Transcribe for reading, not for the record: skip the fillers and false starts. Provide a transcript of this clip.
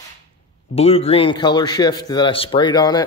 Blue-green color shift that I sprayed on it.